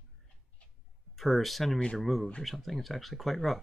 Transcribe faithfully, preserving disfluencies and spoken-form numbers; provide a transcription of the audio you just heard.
per centimeter moved or something. It's actually quite rough.